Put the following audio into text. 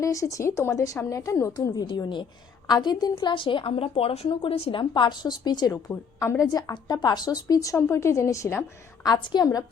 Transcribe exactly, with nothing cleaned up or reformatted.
এসেছি তোমাদের সামনে একটা নতুন ভিডিও নিয়ে। আগের দিন ক্লাসে আমরা পড়াশুনো করেছিলাম পার্টস অফ স্পিচের উপর। আমরা যে আটটা parts of speech সম্পর্কে জেনেছিলাম, আজকে আমরা।